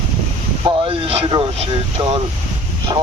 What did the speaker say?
22 রশি চল।